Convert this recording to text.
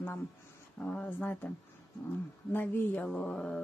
Нам, знаєте, навіяло.